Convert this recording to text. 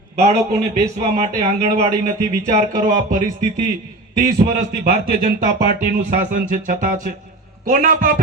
બાળકોને બેસવા માટે આંગણવાડી નથી. વિચાર કરો, આ પરિસ્થિતિ 30 વર્ષથી ભારતીય જનતા પાર્ટીનું શાસન છે છતાં છે. કોના પાપે?